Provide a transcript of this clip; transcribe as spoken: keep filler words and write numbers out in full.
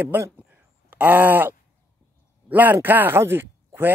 มัน อ่า ร้านค้าเขาสิแข